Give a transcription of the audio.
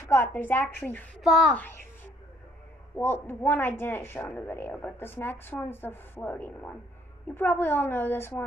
Forgot, there's actually 5. Well, the one I didn't show in the video, but this next one's the floating one. You probably all know this one.